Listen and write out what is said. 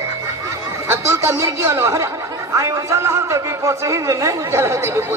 आणि तुला का मिरगी आलो, अरे। आई उचाला होते बी पोचे ही ने। उचाला होते बी।